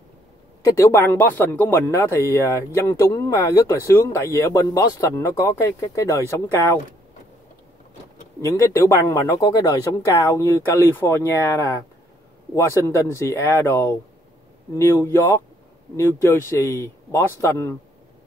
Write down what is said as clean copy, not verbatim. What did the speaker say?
Cái tiểu bang Boston của mình đó thì dân chúng rất là sướng, tại vì ở bên Boston nó có cái đời sống cao. Những cái tiểu bang mà nó có cái đời sống cao như California nè, Washington, Seattle, New York, New Jersey, Boston.